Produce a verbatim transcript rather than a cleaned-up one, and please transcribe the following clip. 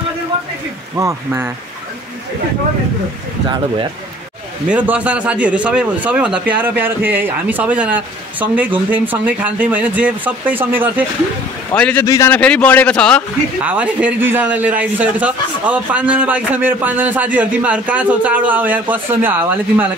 अँ मा जाडो भयो यार। मेरो दसजना साथीहरू सबै सबैभन्दा प्यारो प्यारो थिए है। हामी सबैजना सँगै घुम्थ्यौँ, सँगै खान्थ्यौँ होइन, जे सबै सँगै गर्थे। अहिले चाहिँ दुईजना फेरि बढेको छ, हावाले फेरि दुईजना लिएर आइदिइसकेको छ। अब पाँचजना बाँकी छ। मेरो पाँचजना साथीहरू तिमीहरू कहाँ छौ? चाँडो आऊ यार, कसम हावाले तिमीहरूलाई।